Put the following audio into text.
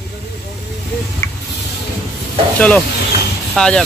चलो आ जा।